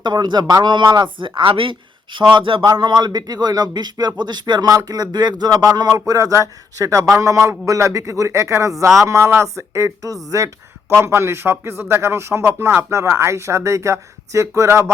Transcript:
পারেন যে বানানো মাল আছে। আমি সহজে বানানো মাল বিক্রি করি না। 20 পেয়ার 25 পেয়ার মাল কিনলে দু এক জোড়া বানানো মাল পড়ে যায়, সেটা বানানো মাল বলে বিক্রি করি। এখানে যা মাল আছে A to Z company, সব কিছু দেখানো সম্ভব না। আপনারা আইসা দেখা চেক করে।